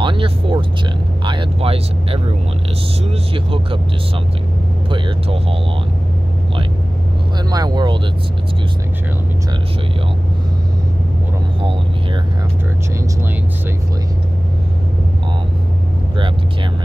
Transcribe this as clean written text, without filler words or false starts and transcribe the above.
On your 4th gen, I advise everyone, as soon as you hook up to something, put your TowHaul on. Like, in my world, it's goosenecks here. Let me try to show y'all what I'm hauling here after I change lanes safely. Grab the camera.